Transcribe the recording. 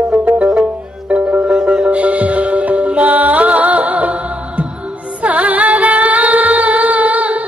মা সারা।